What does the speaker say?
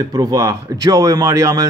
Tippruvah. Joey mar jagħmel.